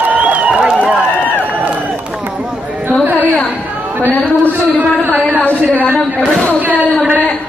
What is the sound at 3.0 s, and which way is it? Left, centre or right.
Music, right.